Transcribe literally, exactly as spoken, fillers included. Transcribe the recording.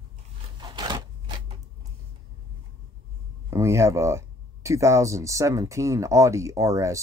And we have a two thousand seventeen Audi R S.